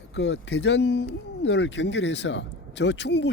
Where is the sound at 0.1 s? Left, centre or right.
Left.